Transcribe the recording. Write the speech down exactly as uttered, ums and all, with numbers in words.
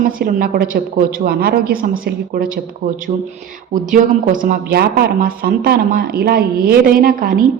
సమస్యలు ఉన్నా కూడా చెప్పుకోవచ్చు, అనారోగ్య సమస్యలకి కూడా చెప్పుకోవచ్చు. ఉద్యోగం కోసమా, వ్యాపారమా, సంతానమా, ఇలా ఏదైనా కానీ.